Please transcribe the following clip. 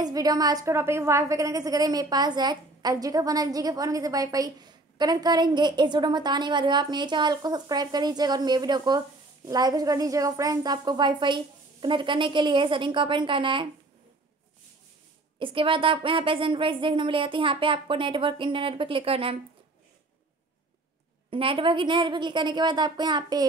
इस वीडियो में आज का topic wifi connect कैसे करें। मेरे पास है LG का फोन, LG के फोन कैसे वाईफाई कनेक्ट करेंगे इस वीडियो में बताने वाले हूँ। आप मेरे चैनल को सब्सक्राइब कर लीजिएगा और मेरे वीडियो को लाइक कर दीजिएगा। फ्रेंड्स, आपको वाईफाई कनेक्ट करने के लिए सेटिंग को ओपन करना है। इसके बाद आपको यहाँ पे इंटरफेस देखने मिलेगा, तो यहाँ पे आपको नेटवर्क इंटरनेट पर क्लिक करना है। नेटवर्क इंटरनेट पर क्लिक करने के बाद आपको यहाँ पे